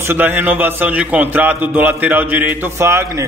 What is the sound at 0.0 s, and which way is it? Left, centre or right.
A man's voice, right.